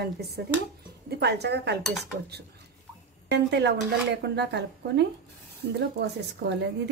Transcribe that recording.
అనిపిస్తుంది. ఇది పల్చగా కలిపేసుకోవచ్చు. అంతా ఇలా ఉండలు లేకుండా కలుపుకొని ఇందులో పోసేసుకోవాలి. ఇది.